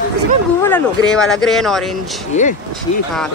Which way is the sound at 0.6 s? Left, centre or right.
Centre.